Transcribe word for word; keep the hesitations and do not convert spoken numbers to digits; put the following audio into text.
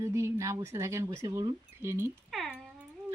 যদি না বসে থাকেন বসে পড়ুন, খেয়ে নিন।